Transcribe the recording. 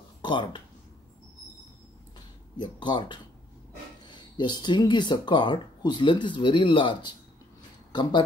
Chord. A chord. A string is a chord whose length is very large compared.